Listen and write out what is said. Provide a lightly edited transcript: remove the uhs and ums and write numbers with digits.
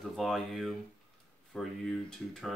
The volume for you to turn.